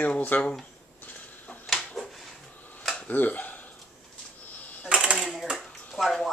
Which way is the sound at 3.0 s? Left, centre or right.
Left.